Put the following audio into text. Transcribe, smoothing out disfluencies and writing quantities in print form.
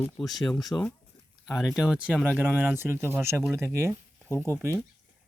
কুশি অংশ। আর এটা হচ্ছে আমরা গ্রামের আঞ্চলিক ভাষায় বলে থাকি ফুলকপি।